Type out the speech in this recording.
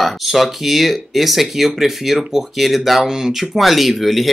Só que esse aqui eu prefiro porque ele dá um tipo um alívio, ele